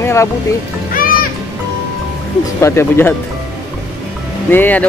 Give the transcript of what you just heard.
Merah putih. Sepatu apa jatuh. Nih ada.